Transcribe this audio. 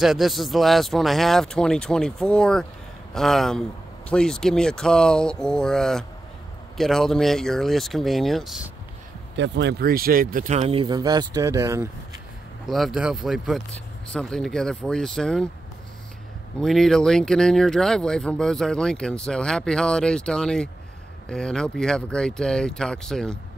Said this is the last one I have, 2024. Please give me a call or get a hold of me at your earliest convenience. Definitely appreciate the time you've invested and love to hopefully put something together for you soon. We need a Lincoln in your driveway from Bozard Lincoln. So happy holidays, Donnie, and hope you have a great day. Talk soon.